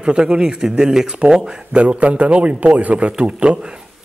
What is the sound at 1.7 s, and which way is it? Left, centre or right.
A man's voice, right.